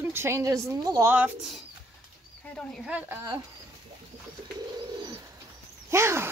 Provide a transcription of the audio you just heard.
Some changes in the loft. Okay, don't hit your head. Yeah.